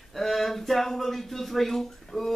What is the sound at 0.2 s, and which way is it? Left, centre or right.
Speech, centre.